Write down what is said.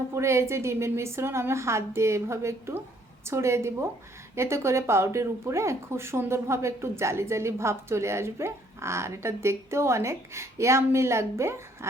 উপরে এই যে ডিমের মিশ্রণ আমি হাত দিয়ে এভাবে একটু ছড়িয়ে দিব। এতে করে পাউরুটির উপরে খুব সুন্দরভাবে একটু জালি জালি ভাব চলে আসবে, আর এটা দেখতেও অনেক ইয়াম্মি লাগবে।